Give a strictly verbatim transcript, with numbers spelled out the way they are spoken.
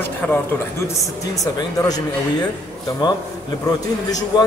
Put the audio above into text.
حرارته لحدود ال ستين سبعين درجه مئوية، تمام؟ البروتين اللي جواته.